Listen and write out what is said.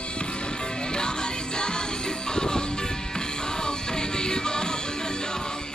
Nobody's done it before. Oh, baby, you've opened the door.